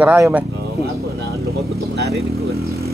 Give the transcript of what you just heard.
Karayom eh. Oo nga po, na lumagutok narinig ko eh.